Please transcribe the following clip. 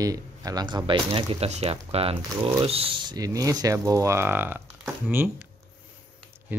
Alangkah baiknya kita siapkan. Terus ini saya bawa mie. Ini.